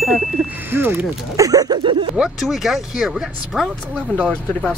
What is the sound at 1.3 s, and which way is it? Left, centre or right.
Speech, right.